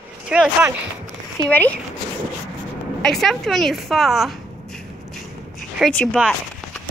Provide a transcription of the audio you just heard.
It's really fun. You ready? Except when you fall, hurts your butt.